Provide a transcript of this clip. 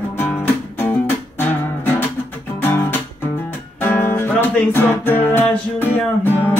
But I'm thinking something like Juliana.